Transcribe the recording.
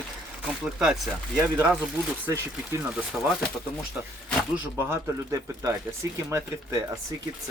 Комплектація. Я відразу буду все щепетільно доставати, тому що дуже багато людей питають, а скільки метрів те, а скільки це.